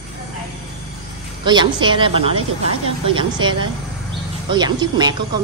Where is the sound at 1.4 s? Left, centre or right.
Centre.